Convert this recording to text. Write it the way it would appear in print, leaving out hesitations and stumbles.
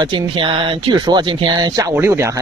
今天据说今天下午6点还。